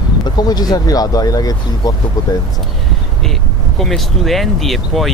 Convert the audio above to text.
Come ci sei arrivato ai laghetti di Porto Potenza? E come studenti e poi